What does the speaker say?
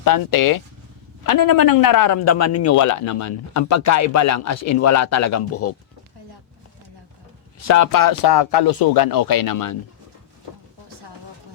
Tante, ano naman ang nararamdaman ninyo? Wala naman. Ang pagkaiba lang, as in, wala talagang buhok. Wala po talaga. Sa kalusugan, okay naman. Opo, sawa po.